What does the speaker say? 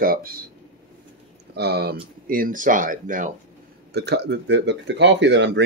Cups inside. Now, the coffee that I'm drinking.